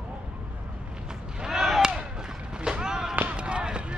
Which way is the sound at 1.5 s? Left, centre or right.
Centre.